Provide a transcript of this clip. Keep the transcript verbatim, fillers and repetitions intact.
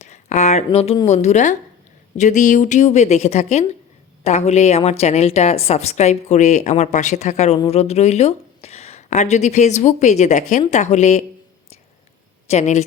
আর নতুন বন্ধুরা যদি ইউটিউবে দেখে থাকেন তাহলে আমার চ্যানেলটা সাবস্ক্রাইব করে আমার পাশে থাকার অনুরোধ রইল। আর যদি ফেসবুক পেজে দেখেন তাহলে চ্যানেল।